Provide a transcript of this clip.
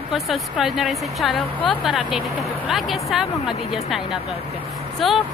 Subscribe na rin sa channel ko para updated ka po lagi sa mga videos na in-upload ko. So,